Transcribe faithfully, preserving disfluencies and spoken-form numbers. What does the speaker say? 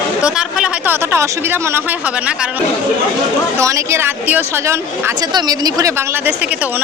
তো তার ফলে হয়তো অতটা অসুবিধা মনে হয় হবে না, কারণ তো অনেকের আত্মীয় স্বজন আছে তো মেদিনীপুরে বাংলাদেশ থেকে, তো।